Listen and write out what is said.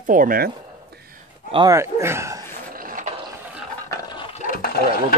For, man? All right. All right, we'll go.